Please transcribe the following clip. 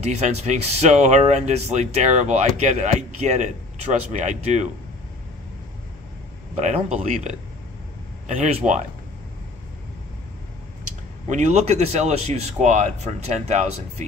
Defense being so horrendously terrible. I get it. I get it. Trust me, I do. But I don't believe it. And here's why. When you look at this LSU squad from 10,000 feet,